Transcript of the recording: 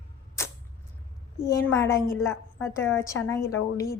ಏನು ಮಾಡೋಂಗಿಲ್ಲ, ಮತ್ತು ಚೆನ್ನಾಗಿಲ್ಲ ಹುಳಿ.